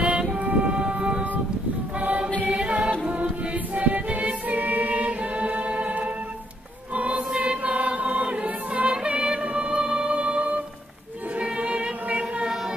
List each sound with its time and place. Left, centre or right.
0.0 s music: right
2.0 s choir: right
2.5 s music: right
3.1 s choir: right
11.3 s music: right